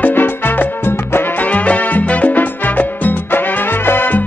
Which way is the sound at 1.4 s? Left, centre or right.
Left.